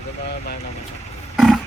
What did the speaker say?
Bye bye bye.